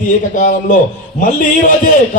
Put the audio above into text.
ఏకకాలంలో మళ్ళీ ఈ రోజే.